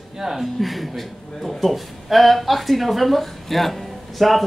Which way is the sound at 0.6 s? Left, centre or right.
Centre.